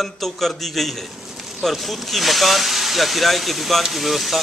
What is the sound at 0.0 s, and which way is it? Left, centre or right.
A man's voice, centre.